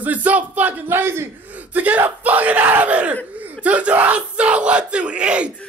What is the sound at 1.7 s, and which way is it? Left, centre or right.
Speech, right.